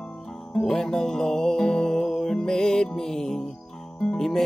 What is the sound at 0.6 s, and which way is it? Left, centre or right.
Music, centre.